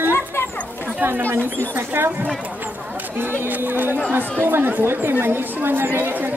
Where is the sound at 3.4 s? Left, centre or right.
Right.